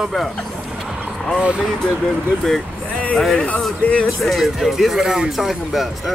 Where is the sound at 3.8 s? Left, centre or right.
Left.